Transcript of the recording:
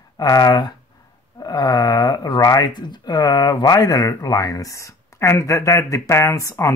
write wider lines. And that depends on